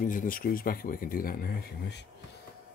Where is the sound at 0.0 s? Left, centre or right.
Left.